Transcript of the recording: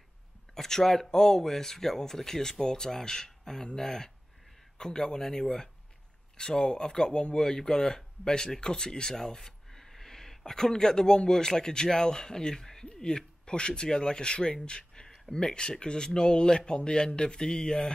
I've tried always to get one for the Kia Sportage and couldn't get one anywhere. So I've got one where you've got to basically cut it yourself. I couldn't get the one where it's like a gel and you push it together like a syringe and mix it, because there's no lip on the end of the